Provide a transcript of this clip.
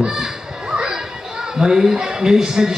No i mieliśmy